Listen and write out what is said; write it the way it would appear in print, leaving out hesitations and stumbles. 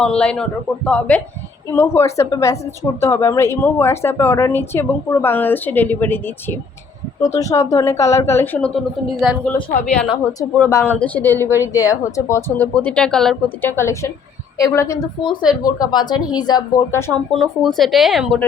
Online order করতে হবে, imo হোয়াটসঅ্যাপে মেসেজ করতে হবে। আমরা ইমো হোয়াটসঅ্যাপে অর্ডার নিচ্ছি এবং পুরো বাংলাদেশে ডেলিভারি দিচ্ছি। নতুন সব ধরনের কালার কালেকশন, নতুন নতুন ডিজাইনগুলো সবই আনা হচ্ছে, পুরো বাংলাদেশে ডেলিভারি দেওয়া হচ্ছে। পছন্দের প্রতিটা কালার, প্রতিটা কালেকশন। এগুলো কিন্তু ফুল সেট বোরকা পাচ্ছেন, হিজাব বোরকা সম্পূর্ণ ফুল সেটে এমব্রয়ডারি।